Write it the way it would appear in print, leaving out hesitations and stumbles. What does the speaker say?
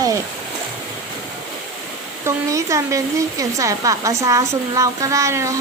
ตรงนี้จะเป็นที่เก็บใส่บัตรประชาชนเราก็ได้เลยนะคะ